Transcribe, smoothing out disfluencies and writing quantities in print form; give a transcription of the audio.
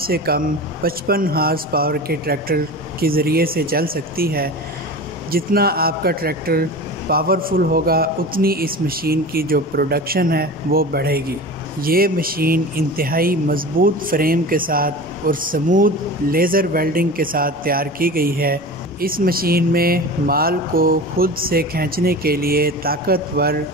से कम 55 horse power के tractor के ज़रिए से चल सकती है। जितना आपका ट्रैक्टर पावरफुल होगा, उतनी इस मशीन की जो प्रोडक्शन है वो बढ़ेगी। ये मशीन इंतहाई मजबूत फ्रेम के साथ और smooth laser welding के साथ तैयार की गई है। इस मशीन में माल को खुद से खींचने के लिए ताकतवर।